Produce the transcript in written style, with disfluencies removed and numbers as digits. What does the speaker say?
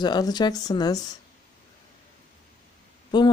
Alacaksınız. Bu